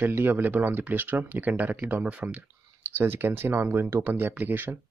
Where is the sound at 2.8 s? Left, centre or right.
Right.